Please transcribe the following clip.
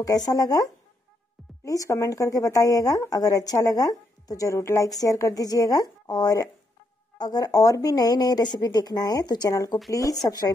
कैसा लगा please comment करके बताइएगा। अगर अच्छा लगा तो ज़रूर लाइक शेयर कर दीजिएगा। और अगर और भी नए नए रेसिपी देखना है तो चैनल को प्लीज़ सब्सक्राइब।